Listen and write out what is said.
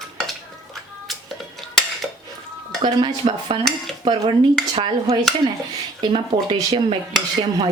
કુકરમાં જ બાફવાના. પરવળની છાલ હોય છે ને, એમાં પોટેશિયમ, મેગ્નેશિયમ હોય.